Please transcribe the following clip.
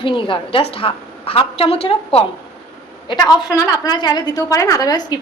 Vinegar, just half চামচেরও কম। এটা optional, আপনারা চাইলে দিতেও পারেন, আদারওয়াইজ স্কিপ।